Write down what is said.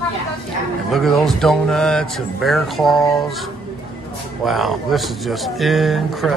And look at those donuts and bear claws. Wow, this is just incredible.